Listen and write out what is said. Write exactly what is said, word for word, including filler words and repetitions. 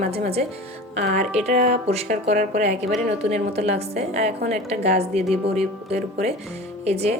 মাঝে মাঝে। আর এটা পরিষ্কার করার পরে একেবারে নতুনের মতো লাগছে। এখন একটা গাছ দিয়ে দিব এর উপরে, এই যে।